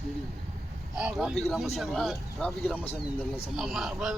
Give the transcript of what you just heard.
Traffic Ramasamy, traffic Ramasamy இந்த சமூகம்.